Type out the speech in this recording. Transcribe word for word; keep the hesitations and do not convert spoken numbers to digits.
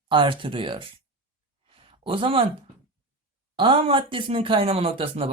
Artırıyor. O zaman A maddesinin kaynama noktasına.